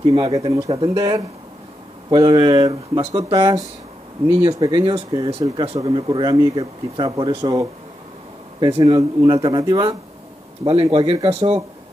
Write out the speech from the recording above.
Encima que tenemos que atender, puede haber mascotas, niños pequeños, que es el caso que me ocurre a mí, que quizá por eso pensé en una alternativa, ¿vale? En cualquier caso,